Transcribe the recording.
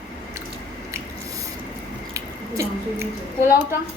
পোলাওটা।